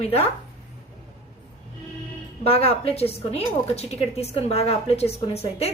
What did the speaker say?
మీద బాగా అప్లై చేసుకుని ఒక చిటికెడు తీసుకొని బాగా అప్లై చేసుకునేసి అయితే.